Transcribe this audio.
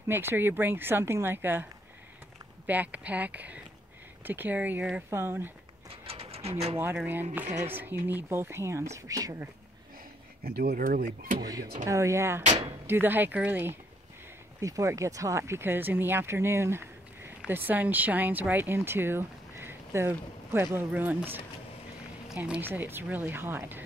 Make sure you bring something like a backpack to carry your phone and your water in, because you need both hands for sure. And do it early before it gets hot. Oh yeah, do the hike early before it gets hot, because in the afternoon the sun shines right into the Pueblo ruins, and they said it's really hot.